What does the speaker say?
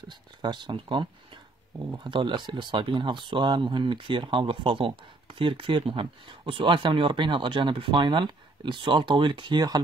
فارس عندكم. وهذول الأسئلة الصعبين. هذا السؤال مهم كثير، حاولوا احفظوه، كثير كثير مهم. وسؤال 48 هذا أجانا بال final، السؤال طويل كثير.